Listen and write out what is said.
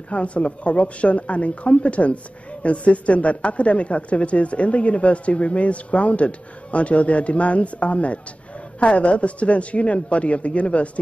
Council of corruption and incompetence, insisting that academic activities in the university remains grounded until their demands are met. However, the Students' Union body of the university